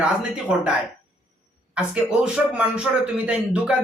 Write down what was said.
রাজনীতি করডায়, আজকে ঔসব মানুষরে তুমি তাই দুকা।